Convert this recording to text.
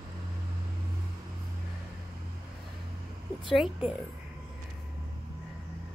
It's right there.